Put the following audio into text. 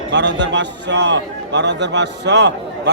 12,500, 12,500।